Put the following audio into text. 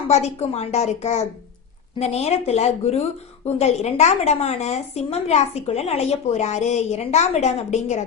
சம்பாதிக்கும் ஆண்டா இருக்கு. இந்த நேரத்துல குரு உங்கள் இரண்டாம் இடமான சிம்மம் ராசிக்குள்ள நுழைய போறாரு. இரண்டாம் இடம் அப்படிங்கிறது.